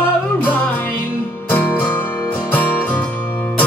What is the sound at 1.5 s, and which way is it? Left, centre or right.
Music, left.